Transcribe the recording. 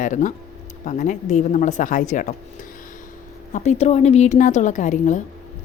അപ്പം അങ്ങനെ ദൈവം നമ്മളെ സഹായിച്ചു കേട്ടോ. അപ്പോൾ ഇത്രയാണ് വീട്ടിനകത്തുള്ള കാര്യങ്ങൾ.